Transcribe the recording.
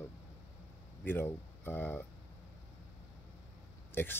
you know,